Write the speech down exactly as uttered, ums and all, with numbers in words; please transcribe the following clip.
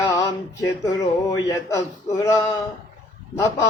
చతురో యతసురా.